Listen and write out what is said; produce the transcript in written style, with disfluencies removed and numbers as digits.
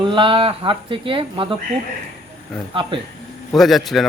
হাট থেকে মাধবপুর আপে। কোথায় যাচ্ছিলেন?